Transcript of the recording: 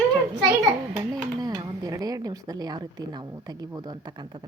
ಬೆಣ್ಣೆಯನ್ನು ಒಂದು ಎರಡೆರಡು ನಿಮಿಷದಲ್ಲಿ ಯಾವ ರೀತಿ ನಾವು ತೆಗಿಬೋದು ಅಂತಕ್ಕಂಥದ್ದನ್ನು.